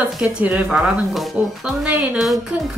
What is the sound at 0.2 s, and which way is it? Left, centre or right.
Speech, right.